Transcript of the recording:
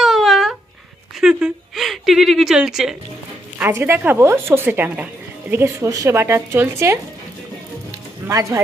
বাবা, টিকি টিকি চলছে। আজকে দেখাবো সর্ষে ট্যাংরা। এদিকে সর্ষে বাটা চলছে, মাছ।